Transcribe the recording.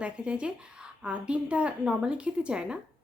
দেখা যায় যে ডিমটা নর্মালি খেতে চায় না।